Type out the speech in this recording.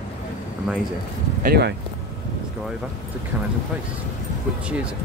Amazing. Anyway, let's go over to Canada Place, which is